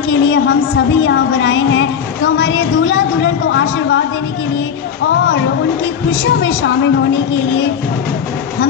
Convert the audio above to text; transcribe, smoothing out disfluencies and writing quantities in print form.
के लिए हम सभी यहाँ पर आए हैं। तो हमारे दूल्हा दुल्हन को आशीर्वाद देने के लिए और उनकी खुशियों में शामिल होने के लिए हम।